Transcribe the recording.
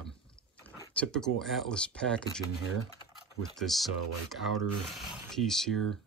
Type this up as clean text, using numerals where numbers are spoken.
Typical Atlas packaging here with this like outer piece here.